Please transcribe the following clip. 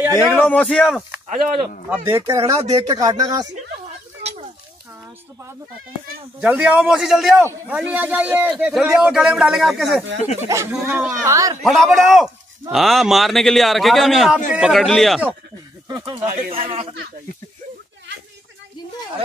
देख लो मौसी, अब आ जाओ आ जाओ। अब देख के रखना, देख के काटना घास। जल्दी आओ मौसी, जल्दी आओ, आ जाइए, जल्दी आओ, गले में डालेंगे आपके से। फटाफट आओ। हाँ, मारने के लिए आ रखे क्या हम यहाँ? पकड़ लिया।